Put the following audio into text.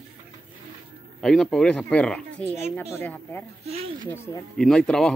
Hay una pobreza perra. Sí, hay una pobreza perra. Sí, es cierto. Y no hay trabajo.